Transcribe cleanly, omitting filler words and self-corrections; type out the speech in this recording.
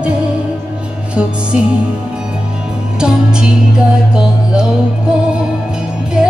的伏線，當天街角流過。